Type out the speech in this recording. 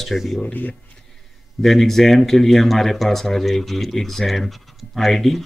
Study हो रही है। Then exam के लिए हमारे पास आ जाएगी एग्ज़ाम आईडी।